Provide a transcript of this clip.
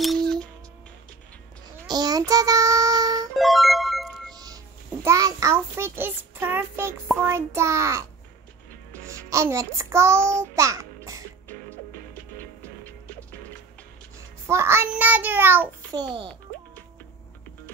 And ta-da! That outfit is perfect for that. And let's go back for another outfit.